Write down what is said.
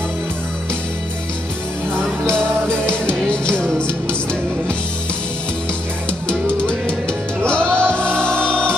I'm loving angels instead. Through it all.